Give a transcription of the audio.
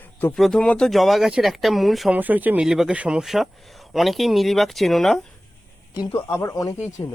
তো প্রথমত জবা গাছের একটা মূল সমস্যা হচ্ছে মিলিবাগের সমস্যা। অনেকেই মিলিবাগ চেনো না, কিন্তু আবার অনেকেই চেনো।